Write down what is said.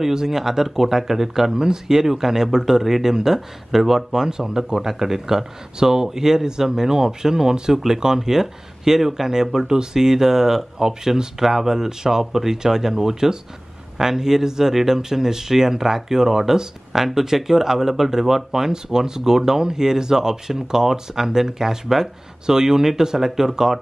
Using other Kotak credit card means here you can able to redeem the reward points on the Kotak credit card. So here is the menu option. Once you click on here, here you can able to see the options travel, shop, recharge and vouchers. And here is the redemption history and track your orders. And to check your available reward points, once go down, here is the option cards and then cashback. So you need to select your card.